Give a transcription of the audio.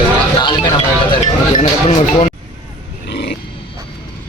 நாலுமே நம்ம கிட்ட தான் இருக்குது. ஓகே, எனக்கு கட் பண்ணுங்க ஃபோன்.